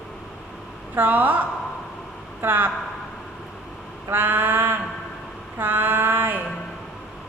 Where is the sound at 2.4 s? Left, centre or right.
Right.